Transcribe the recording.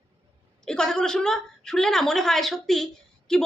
এই কথাগুলো শুনলে না মনে হয় সত্যি কি।